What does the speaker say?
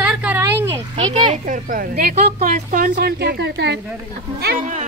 Sir कराएंगे, ठीक है। देखो कौन कौन क्या करता है।